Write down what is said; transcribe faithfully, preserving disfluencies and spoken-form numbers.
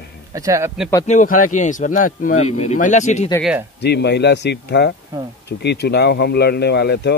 अच्छा, अपने पत्नी को खड़ा किए हैं इस बार ना? महिला सीट ही था क्या? जी, महिला सीट था। हाँ। चूंकि चुनाव हम लड़ने वाले थे।